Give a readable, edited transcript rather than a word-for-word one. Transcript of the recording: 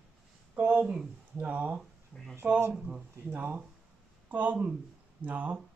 ก้มหนอ ก้มหนอ ก้มหนอ。